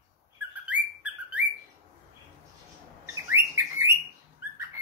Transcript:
(no speech)